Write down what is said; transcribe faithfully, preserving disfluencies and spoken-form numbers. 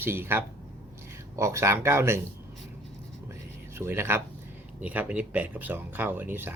สี่ครับ ออก สามเก้าหนึ่ง สวยนะครับ นี่ครับ อันนี้ แปด กับ สอง เข้า อันนี้